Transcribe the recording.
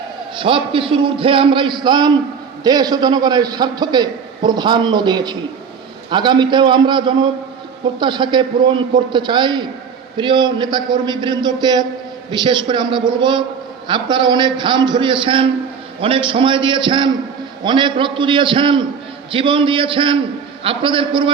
সব কিছুর ঊর্ধ্বে আমরা ইসলাম, দেশ ও জনগণের স্বার্থকে প্রাধান্য দিয়েছি। আগামীতেও আমরা জনপ্রত্যাশাকে পূরণ করতে চাই। প্রিয় নেতাকর্মীবৃন্দকে বিশেষ করে আমরা বলবো, আপনারা অনেক ঘাম ঝরিয়েছেন, অনেক সময় দিয়েছেন, অনেক রক্ত দিয়েছেন, জীবন দিয়েছেন। আপনাদের কোরবানি।